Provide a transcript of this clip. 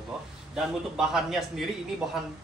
Dan untuk bahannya sendiri, ini bahan.